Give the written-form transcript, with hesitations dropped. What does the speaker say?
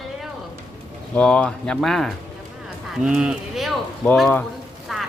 เร็ว บ่ยับมา อย่ามาสาดเร็ว บ่ มันฝนสาด